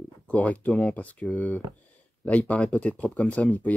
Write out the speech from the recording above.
correctement parce que là, il paraît peut-être propre comme ça, mais il peut y